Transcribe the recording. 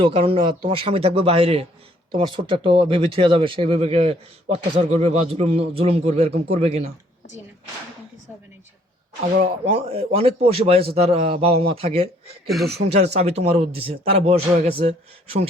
কারণ তোমার স্বামী থাকবে বাইরে, তোমার ছোট্ট একটা বেবি থুয়ে যাবে, সেই বেবিকে অত্যাচার করবে বা জুলুম জুলুম করবে, এরকম করবে কিনা? জি না, এরকম কিছু হবে না ইনশাল্লাহ। আবার অনেক প্রবাসী ভাই আছে, তার বাবা মা থাকে, কিন্তু সংসারের চাবি তোমার উপর দিছে, তারা বয়স হয়ে গেছে, সংসার।